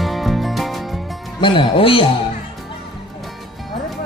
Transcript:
Mana? Oh iya.